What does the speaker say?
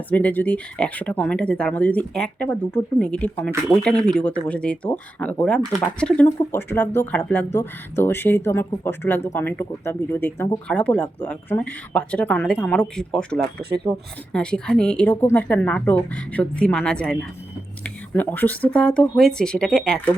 হাজব্যান্ডের যদি 100টা কমেন্ট আছে, তার মধ্যে যদি একটা বা দুটো একটু নেগেটিভ কমেন্ট, ওইটা নিয়ে ভিডিও করতে বসে যেত আগাগোড়া। তো বাচ্চাটার জন্য খুব কষ্ট লাগতো, খারাপ লাগতো। তো সেহেতু আমার খুব কষ্ট লাগতো, কমেন্টও করতাম, ভিডিও দেখতাম, খুব খারাপও লাগতো। এক সময় বাচ্চাটার কান্না দেখে আমারও খুব কষ্ট লাগতো। সেহেতু সেখানে এরকম একটা নাটক সত্যি মানা যায় না। মানে অসুস্থতা তো হয়েছে, সেটাকে এত।